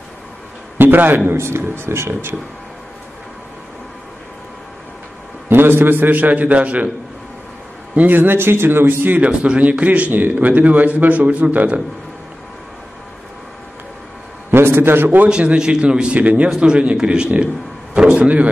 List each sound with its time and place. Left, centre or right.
0.7 s a man's voice: right
1.3 s speech: right
5.5 s a man's voice: right
7.9 s a man's voice: right
9.2 s a man's voice: right
14.5 s a man's voice: right
15.2 s a man's voice: centre
16.2 s speech: right
16.4 s a man's voice: centre